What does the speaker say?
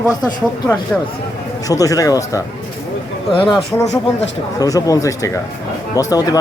বস্তা 70-80 টাকা আছে। 1700 টাকা বস্তা? না, 1650 টাকা। 1650 টাকা বস্তা প্রতি।